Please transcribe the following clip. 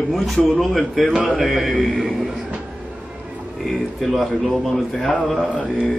Muy chulo el tema, te lo arregló Manuel Tejada.